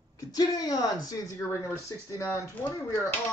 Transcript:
Continuing on, CNC Break number 6920, we are